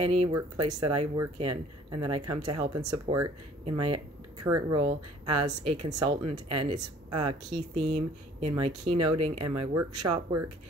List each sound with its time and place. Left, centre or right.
0.0 s speech: right